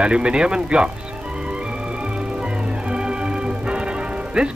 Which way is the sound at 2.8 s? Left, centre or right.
Centre.